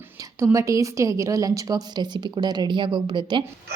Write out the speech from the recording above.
ತುಂಬ ಟೇಸ್ಟಿಯಾಗಿರೋ lunch box recipe ಕೂಡ ರೆಡಿಯಾಗಿ ಹೋಗ್ಬಿಡುತ್ತೆ.